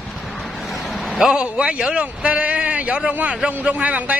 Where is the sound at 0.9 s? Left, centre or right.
Centre; by 4.1 s right.